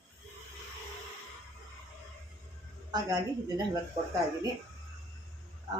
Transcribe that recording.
ಹಾಗಾಗಿ ಇದನ್ನು ಇವತ್ತು ಕೊಡ್ತಾ ಇದ್ದೀನಿ.